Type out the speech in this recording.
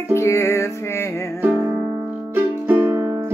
Give him.